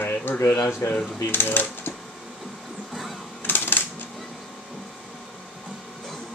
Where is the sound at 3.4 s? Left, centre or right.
Left.